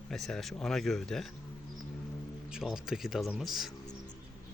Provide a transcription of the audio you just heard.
Mesela şu ana gövde, şu alttaki dalımız.